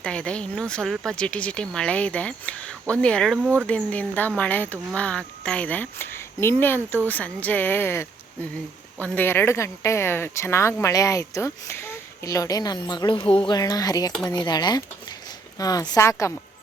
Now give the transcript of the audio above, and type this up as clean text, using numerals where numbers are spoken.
ಇದೆ. ಇನ್ನೂ ಸ್ವಲ್ಪ ಜಿಟಿ ಜಿಟಿ ಮಳೆ ಇದೆ. ಒಂದು 2-3 ದಿನದಿಂದ ಮಳೆ ತುಂಬ ಆಗ್ತಾ ಇದೆ. ನಿನ್ನೆ ಅಂತೂ ಸಂಜೆ ಒಂದು 2 ಗಂಟೆ ಚೆನ್ನಾಗಿ ಮಳೆ ಆಯಿತು. ಇಲ್ಲೋಡಿ, ನನ್ನ ಮಗಳು ಹೂಗಳನ್ನ ಹರಿಯಕ್ಕೆ ಬಂದಿದ್ದಾಳೆ. ಹಾಂ, ಸಾಕಮ್ಮ.